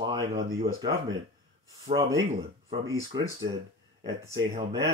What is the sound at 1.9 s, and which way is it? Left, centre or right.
Speech, centre.